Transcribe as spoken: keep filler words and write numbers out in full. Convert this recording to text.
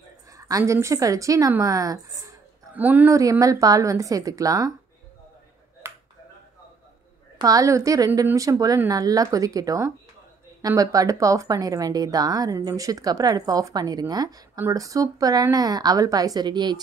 அஞ்சு நிமிஷம் கழித்து நம்ம முந்நூறு எம்எல் பால் வந்து சேர்த்துக்கலாம். பால் ஊற்றி ரெண்டு நிமிஷம் போல் நல்லா கொதிக்கட்டும். நம்ம இப்போ அடுப்பு ஆஃப் பண்ணிட வேண்டியது தான். ரெண்டு நிமிஷத்துக்கு அப்புறம் அடுப்பு ஆஃப் பண்ணிடுங்க. நம்மளோட சூப்பரான அவல் பாயசம் ரெடி ஆயிடுச்சு.